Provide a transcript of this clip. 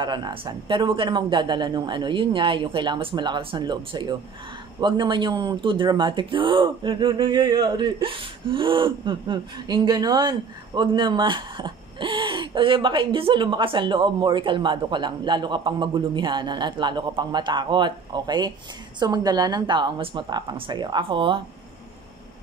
Nararanasan. Pero huwag ka namang dadala nung ano, yun nga, yung kailangan mas malakas ang loob sa'yo. Huwag naman yung too dramatic. Ano nangyayari? Yung ganon. Huwag naman. Kasi baka imbes na lumakas ang loob mo or kalmado ka lang, lalo ka pang magulumihanan at lalo ka pang matakot. Okay? So, magdala ng tao ang mas matapang sa'yo. Ako,